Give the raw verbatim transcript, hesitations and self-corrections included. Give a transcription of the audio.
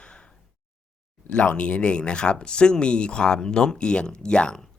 เหล่านี้นั่นเองนะครับ ซึ่งมีความโน้มเอียงอย่าง